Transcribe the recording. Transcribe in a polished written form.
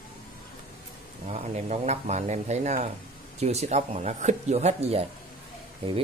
Đó, anh em đóng nắp mà anh em thấy nó chưa xích ốc mà nó khích vô hết như vậy thì biết.